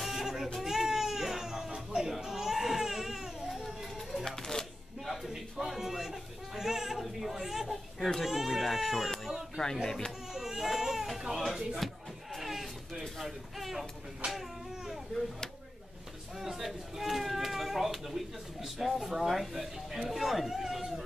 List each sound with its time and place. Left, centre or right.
0.0 s a sound: centre
0.6 s baby cry: centre
4.4 s shuffling cards: centre
5.0 s baby cry: centre
8.0 s speech: centre
8.3 s baby cry: centre
9.2 s a sound: centre
9.8 s speech: centre
10.3 s baby cry: centre
11.4 s speech: centre
12.4 s a sound: centre
14.2 s baby cry: right
16.3 s a sound: centre